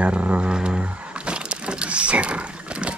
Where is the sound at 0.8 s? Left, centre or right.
Right.